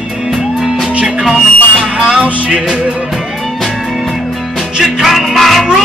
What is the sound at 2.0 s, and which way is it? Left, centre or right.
Music, right.